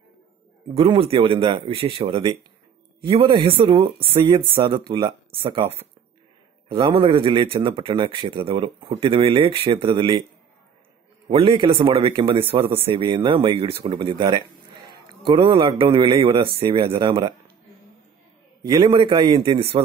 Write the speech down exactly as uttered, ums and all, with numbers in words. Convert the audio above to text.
ಗುರುಮೂರ್ತಿ ಅವರಿಂದ ವಿಶೇಷ ವರದಿ. ಇವರ ಹೆಸರು ಸೈಯದ್ ಸಾದತುಲ್ಲಾ ಸಕಾಫ್. ರಾಮನಗರ ಜಿಲ್ಲೆ ಚನ್ನಪಟ್ಟಣ ಕ್ಷೇತ್ರದವರು. ಹುಟ್ಟಿದ ಮೇಲೆ ಕ್ಷೇತ್ರದಲ್ಲಿ ಒಳ್ಳೆಯ ಕೆಲಸ ಮಾಡಬೇಕೆಂಬ ನಿಸ್ವಾರ್ಥ ಸೇವೆಯನ್ನ ಮೈಗೂಡಿಸಿಕೊಂಡು ಬಂದಿದ್ದಾರೆ. ಕೊರೋನಾ ಲಾಕ್ಡೌನ್ ವೇಳೆ ಇವರ ಸೇವೆ ಅಜರಾಮರ. ಎಲೆಮರೆಕಾಯಿಯಂತೆ ನಿಸ್ವಾರ್ಥ.